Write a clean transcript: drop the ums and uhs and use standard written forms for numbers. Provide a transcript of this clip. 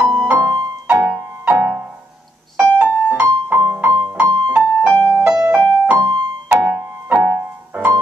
(no speech)